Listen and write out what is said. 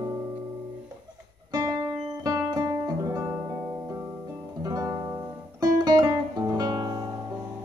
(no speech)